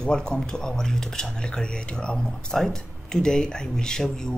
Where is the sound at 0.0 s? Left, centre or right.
Centre.